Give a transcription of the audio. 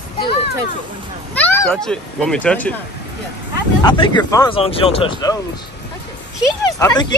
Do it. Touch it one time. No. Touch it? Want me to touch it? Yeah. I think you're fine as long as you don't touch those. Touch it. She just I think you.